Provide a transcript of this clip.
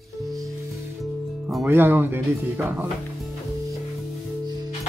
啊，我一样用一点立体感好了。